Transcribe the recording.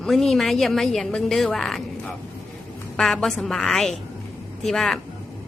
มื้อนี้มาเยี่ยมมาเยียนเบิ่งเด้อว่า ครับ ว่าบ่สำบาย ที่ว่า